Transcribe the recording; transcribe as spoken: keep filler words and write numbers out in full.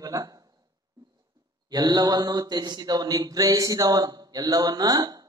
ಎಲ್ಲವನ್ನು ತ್ಯಜಿಸಿದವನು, ನಿಗ್ರಹಿಸಿದವನು, ಎಲ್ಲವನ್ನ.